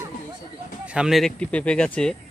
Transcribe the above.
সামনের একটি পেঁপে গাছে।